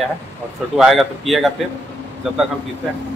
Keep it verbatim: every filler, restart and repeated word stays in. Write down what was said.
है और छोटू आएगा तो पिएगा फिर, जब तक हम पीते हैं।